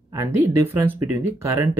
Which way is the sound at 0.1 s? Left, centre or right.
Centre.